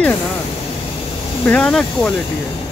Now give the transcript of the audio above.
है ना, भयानक क्वालिटी है।